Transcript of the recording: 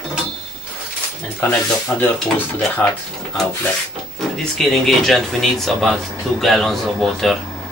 And connect the other hose to the hot outlet. The descaling agent we need about 2 gallons of water.